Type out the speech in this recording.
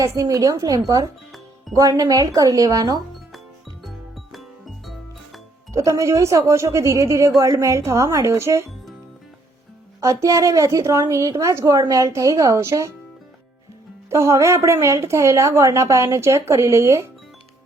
ગેસની medium flame પર ગોળને melt કરી લેવાનો. તો તમે જોઈ શકો છો કે ધીરે ધીરે ગોળ મેલ્ટ થવા માંડ્યો છે. અત્યારે 2થી 3 મિનિટમાં જ ગોળ મેલ્ટ થઈ ગયો છે. તો હવે આપણે મેલ્ટ થયેલા ગોળના પાયાને ચેક કરી લઈએ.